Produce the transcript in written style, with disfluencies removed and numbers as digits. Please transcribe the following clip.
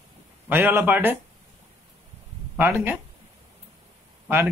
Viola பாடு, பாடுங்க. பாடுங்க.